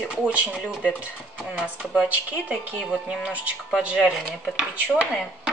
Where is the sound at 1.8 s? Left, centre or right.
Centre.